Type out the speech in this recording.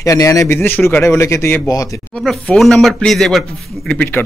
या नया नया बिजनेस शुरू कर रहे हैं, वो लोग के तो ये बहुत है। अपना phone number please एक बार रिपीट कर।